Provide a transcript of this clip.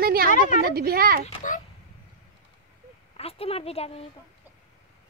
আমাকে ফোনটা দিবি। হ্যাঁ, আস্তে মারবি যাবে।